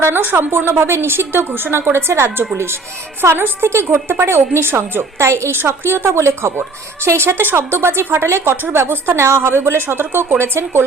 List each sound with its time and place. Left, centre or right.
0.0 s a woman's voice: right
5.5 s a woman's voice: right